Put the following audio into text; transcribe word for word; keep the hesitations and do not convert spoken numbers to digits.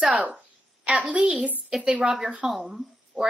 So at least if they rob your home or